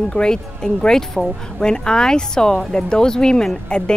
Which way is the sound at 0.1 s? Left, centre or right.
Centre.